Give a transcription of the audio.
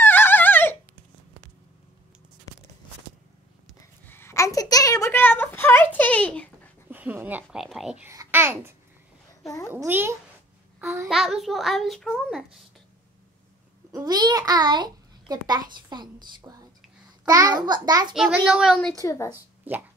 And today we're gonna have a party. Well, not quite a party. And we are. That was what I was promised. We are the best friend squad. That's what even though we're only two of us. Yeah.